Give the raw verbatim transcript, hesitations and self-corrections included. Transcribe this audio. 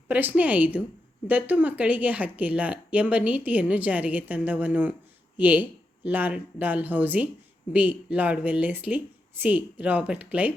ಪ್ರಶ್ನೆ ಐದು, ದತ್ತು ಮಕ್ಕಳಿಗೆ ಹಕ್ಕಿಲ್ಲ ಎಂಬ ನೀತಿಯನ್ನು ಜಾರಿಗೆ ತಂದವನು? A Lord Dalhousie, B Lord Wellesley, C Robert Clive.